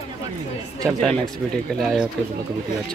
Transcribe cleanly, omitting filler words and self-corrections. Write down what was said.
चलता है next video के लिए। I hope लोग वीडियो अच्छा।